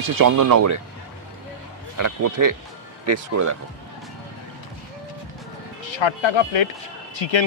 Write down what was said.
চন্দননগরে একটা কোথে টেস্ট করে দেখো। 60 টাকা প্লেট চিকেন।